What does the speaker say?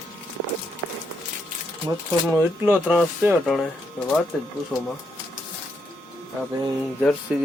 મચ્છરનો એટલો ત્રાસ છે અટાણે કે વાત જ પૂછોમાં. આ કઈ જર્સી.